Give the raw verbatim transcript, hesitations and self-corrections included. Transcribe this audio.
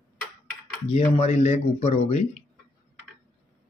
ये हमारी लेग ऊपर हो गई।